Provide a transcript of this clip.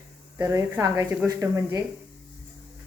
तर एक सांगायची गोष्ट म्हणजे.